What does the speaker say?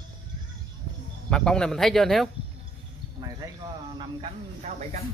Mặt bông này mình thấy chưa anh Hiếu? Này thấy có 5 cánh, 6 7 cánh.